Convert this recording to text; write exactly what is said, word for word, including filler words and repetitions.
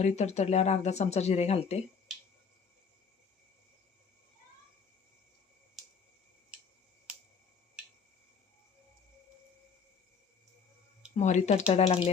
मोहरी तडतडल्यावर अर्धा चमचा जिरे घालते. मोहरी तडतडायला लागली.